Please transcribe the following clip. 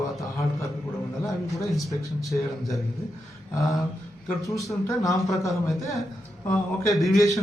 తర్వాత hard copy కూడా ఉండాలి. అవి కూడా ఇన్స్పెక్షన్ చేయడం జరిగింది. ఇక్కడ చూస్తుంటే నామ్ ప్రకారం అయితే ఓకే, డివియేషన్.